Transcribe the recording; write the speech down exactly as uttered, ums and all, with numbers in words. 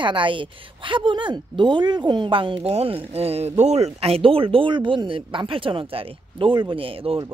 한 아이. 화분은 노을공방분, 어, 노을, 아니, 노을, 노을분 만 팔천 원짜리. 노을분이에요, 노을분.